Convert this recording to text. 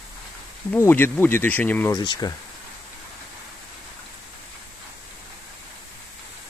Будет, будет еще немножечко.